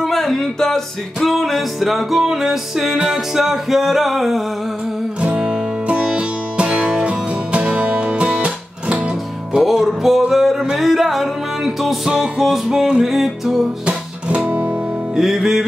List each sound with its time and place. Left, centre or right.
0.0 s music: centre
5.2 s music: centre
9.5 s music: centre
13.8 s guitar: right
15.1 s music: centre